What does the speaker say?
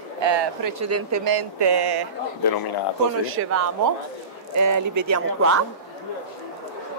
Precedentemente denominato, conoscevamo, sì. Li vediamo qua.